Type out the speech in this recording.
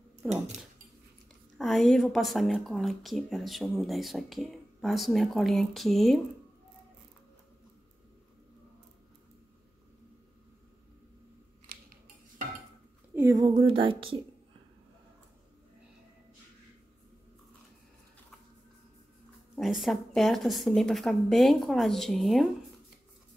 Pronto. Aí, vou passar minha cola aqui, pera, deixa eu mudar isso aqui. Passo minha colinha aqui. E vou grudar aqui. Aí, você aperta assim bem pra ficar bem coladinho.